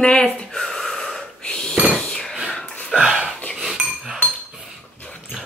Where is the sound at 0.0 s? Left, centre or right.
Left.